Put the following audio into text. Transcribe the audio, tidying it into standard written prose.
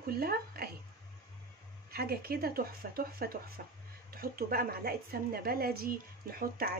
كلها اهي، حاجة كده تحفة تحفة تحفة. تحطوا بقى معلقه سمنه بلدي، نحط عليها.